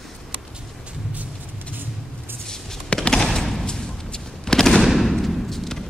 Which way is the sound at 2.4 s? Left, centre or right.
Centre.